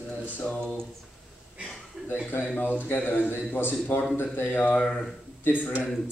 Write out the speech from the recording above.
So they came all together, and it was important that they are different.